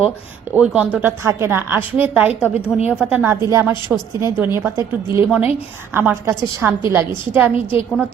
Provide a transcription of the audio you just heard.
ওই গন্ধটা থাকে না। আসলে তাই, তবে ধনিয়া পাতা না দিলে আমার স্বস্তি নেই। ধনিয়া পাতা একটু দিলে মনে হয় আমার কাছে শান্তি লাগে। সেটা আমি যে কোনো